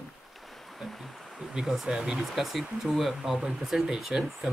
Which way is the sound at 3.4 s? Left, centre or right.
Centre.